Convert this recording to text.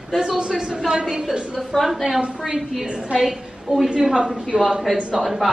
There's also some guide leaflets at the front. They are free for you to take, or we do have the QR code started about.